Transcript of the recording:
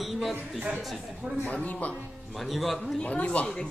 ニワっていう地域。マニマ。マニワっていう。マニワ。